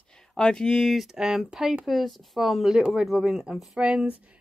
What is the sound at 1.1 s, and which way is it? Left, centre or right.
Speech, centre.